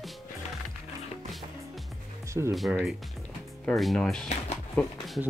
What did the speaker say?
This is a very, very nice book, isn't